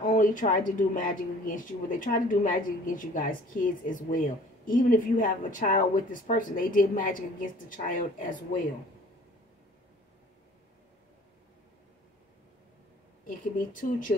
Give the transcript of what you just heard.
Only tried to do magic against you, but they try to do magic against you guys' kids as well. Even if you have a child with this person, they did magic against the child as well. It could be two children.